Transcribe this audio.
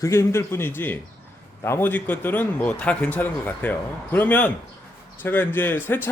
그게 힘들 뿐이지 나머지 것들은 뭐 다 괜찮은 것 같아요. 그러면 제가 이제 세차.